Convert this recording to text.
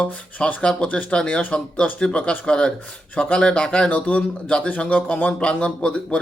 সংস্কার প্রচেষ্টা নিয়ে সন্তুষ্টি প্রকাশ করেন। সকালে ঢাকায় নতুন জাতিসংঘ কমন প্রাঙ্গণ।